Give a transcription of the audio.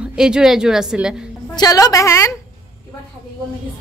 এইযোৰ আছিলে। চলো বেহেন।